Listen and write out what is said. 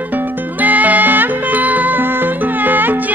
Memang.